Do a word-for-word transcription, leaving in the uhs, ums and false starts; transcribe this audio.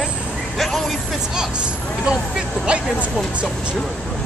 That only fits us. It don't fit the white man who's calling himself a Jew.